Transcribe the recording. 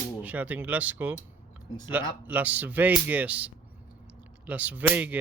Siya ating glass ko. Ang sarap. Las Vegas. Las Vegas.